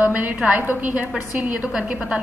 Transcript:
मैंने ट्राई तो की है, बट स्टिल ये तो करके पता।